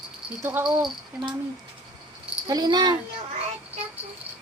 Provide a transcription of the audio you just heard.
Dito ka oh, kay mami. Dali na.